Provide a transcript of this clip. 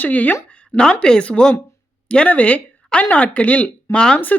நாம் பேசுவோம். எனவே அந்நாட்களில் மாம்ச